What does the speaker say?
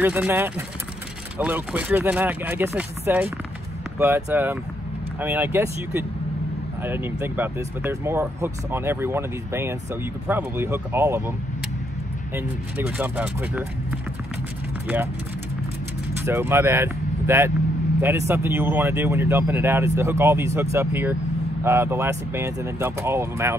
Than that, a little quicker than that, I guess I should say. But I mean, I guess you could, I didn't even think about this, but there's more hooks on every one of these bands, so you could probably hook all of them and they would dump out quicker. Yeah. So my bad. That is something you would want to do when you're dumping it out, is to hook all these hooks up here, the elastic bands, and then dump all of them out.